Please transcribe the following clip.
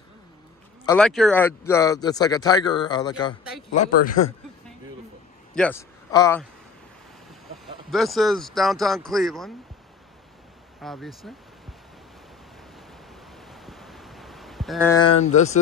I like your, it's like a tiger, like a leopard. Beautiful. Yes. This is downtown Cleveland, obviously. And this